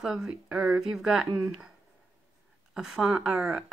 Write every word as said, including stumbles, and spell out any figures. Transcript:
Of, or if you've gotten a font or